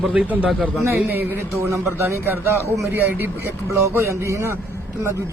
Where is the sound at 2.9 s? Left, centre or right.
Right.